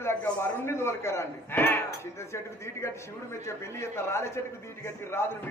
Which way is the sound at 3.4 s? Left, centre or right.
Left.